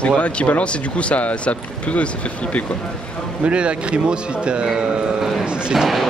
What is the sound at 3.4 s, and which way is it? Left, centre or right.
A man's voice, right.